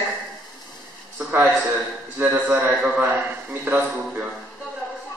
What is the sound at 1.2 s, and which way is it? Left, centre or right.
A man's voice, right.